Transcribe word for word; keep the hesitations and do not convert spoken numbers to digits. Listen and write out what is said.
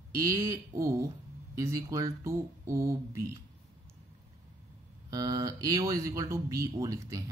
A O is equal to O B, A O is equal to B O लिखते हैं।